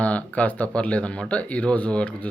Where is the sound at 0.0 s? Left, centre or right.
Left.